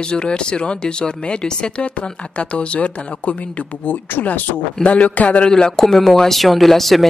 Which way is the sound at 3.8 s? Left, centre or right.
Left.